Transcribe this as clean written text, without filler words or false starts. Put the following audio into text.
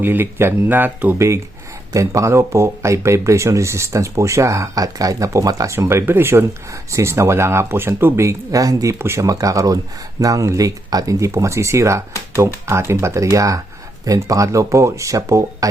Li-leak yan na tubig. Then pangalawa po ay vibration resistance po siya at kahit na po mataas yung vibration, since na wala nga po siyang tubig, kaya hindi po siya magkakaroon ng leak at hindi po masisira itong ating baterya. Then pangatlo po, siya po ay